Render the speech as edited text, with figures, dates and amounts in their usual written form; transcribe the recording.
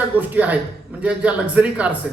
गोष्टी आहेत, म्हणजे ज्या लक्झरी कार्स आहेत.